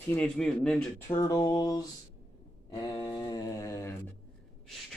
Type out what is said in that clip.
Teenage Mutant Ninja Turtles and